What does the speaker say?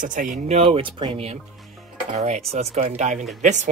That's how you know it's premium. All right, so let's go ahead and dive into this